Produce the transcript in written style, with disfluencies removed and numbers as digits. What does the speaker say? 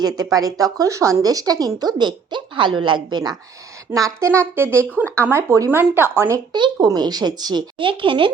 যেতে পারে, তখন সন্দেশটা কিন্তু দেখতে ভালো লাগবে না। নাড়তে নাড়তে দেখুন আমার পরিমাণটা অনেকটাই কমে এসেছে। এখানে।